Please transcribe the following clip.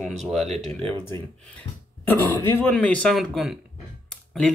Wallet and everything. This one may sound a little.